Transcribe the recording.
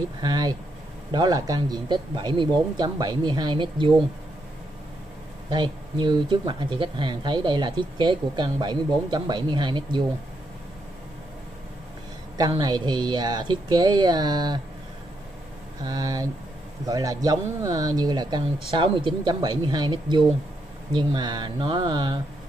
2, đó là căn diện tích 74.72 m2. Đây, như trước mặt anh chị khách hàng thấy, đây là thiết kế của căn 74.72 m2. Căn này thì thiết kế gọi là giống như là căn 69.72 m2, nhưng mà nó